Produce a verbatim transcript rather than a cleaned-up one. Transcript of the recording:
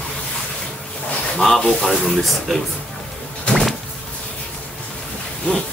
麻婆カレー丼です。いただきます。うん。